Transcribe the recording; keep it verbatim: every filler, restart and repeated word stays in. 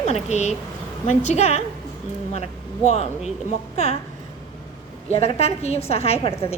మనకి మంచిగా మన మొక్క ఎదగటానికి సహాయపడుతుంది.